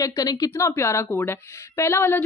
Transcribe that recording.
Check करें कितना प्यारा कोड है। पहला वाला।